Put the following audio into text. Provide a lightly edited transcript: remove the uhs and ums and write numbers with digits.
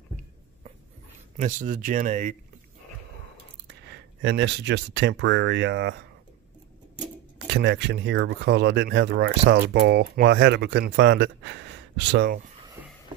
This is a Gen 8, and this is just a temporary connection here because I didn't have the right size ball. Well, I had it but couldn't find it. So.